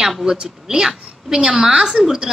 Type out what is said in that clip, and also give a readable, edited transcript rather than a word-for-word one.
ஞாபகம் வச்சுக்கிட்டோம் இல்லையா? இப்போ இங்கே மாசுன்னு கொடுத்துருக்காங்க.